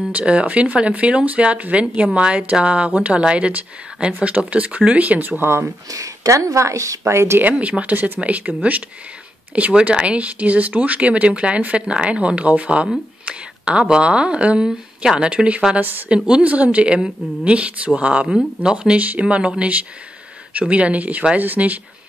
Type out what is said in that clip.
Und auf jeden Fall empfehlenswert, wenn ihr mal darunter leidet, ein verstopftes Klöchen zu haben. Dann war ich bei DM, ich mache das jetzt mal echt gemischt. Ich wollte eigentlich dieses Duschgel mit dem kleinen fetten Einhorn drauf haben. Aber ja, natürlich war das in unserem DM nicht zu haben. Noch nicht, immer noch nicht, schon wieder nicht, ich weiß es nicht.